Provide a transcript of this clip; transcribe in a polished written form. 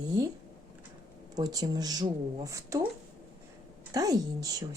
Потім жовту та інші.